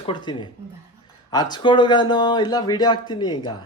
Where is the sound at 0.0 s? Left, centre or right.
Centre.